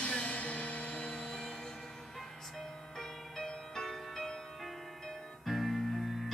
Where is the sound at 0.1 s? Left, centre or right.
Left.